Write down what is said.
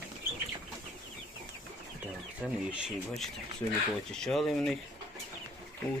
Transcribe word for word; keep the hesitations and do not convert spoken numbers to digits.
Так, це нижчий, бачите, сьогодні поочищали в них.